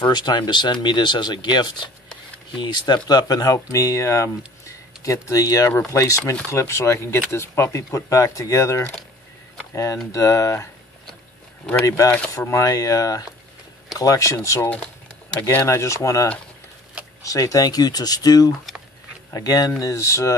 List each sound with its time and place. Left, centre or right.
0.0 s speech: left
10.1 s speech: left
12.4 s speech: left
12.6 s speech: left